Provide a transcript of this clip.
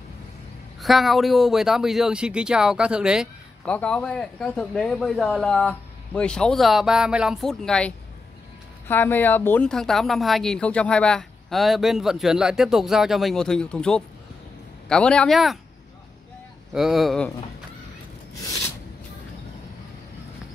Khang Audio 18 Bình Dương xin kính chào các thượng đế. Báo cáo với các thượng đế, bây giờ là 16 giờ 35 phút ngày 24 tháng 8 năm 2023. Bên vận chuyển lại tiếp tục giao cho mình một thùng xốp. Cảm ơn em nhé.